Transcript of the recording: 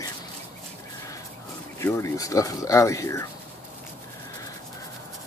The majority of stuff is out of here.